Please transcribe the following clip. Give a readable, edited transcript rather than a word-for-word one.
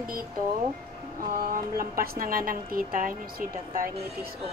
Dito, lampas na nga ng tea time. You see the time, it is